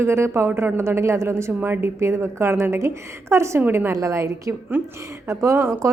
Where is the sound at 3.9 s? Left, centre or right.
Right.